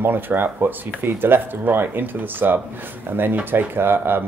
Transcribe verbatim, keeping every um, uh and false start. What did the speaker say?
Monitor outputs, you feed the left and right into the sub, and then you take a, um,